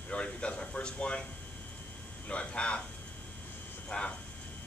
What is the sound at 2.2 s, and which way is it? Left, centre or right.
Speech, left.